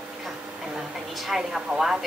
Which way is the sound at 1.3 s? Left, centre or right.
Centre.